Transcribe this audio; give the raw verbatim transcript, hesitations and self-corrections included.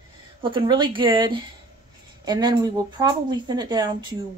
Looking really good. And then we will probably thin it down to